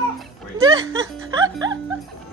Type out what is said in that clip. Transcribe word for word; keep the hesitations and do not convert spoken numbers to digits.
Wait.